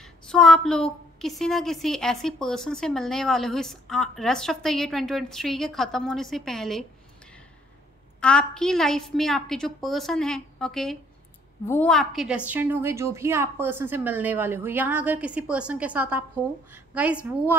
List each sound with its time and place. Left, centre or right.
0.0 s a woman's voice: centre
8.2 s a woman's voice: centre